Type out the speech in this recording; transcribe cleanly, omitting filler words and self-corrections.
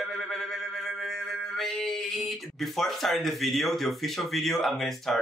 Wait. Before starting the video, the official video, I'm gonna start